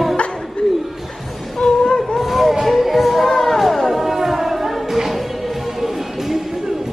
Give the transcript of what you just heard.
Oh my God, Kendra!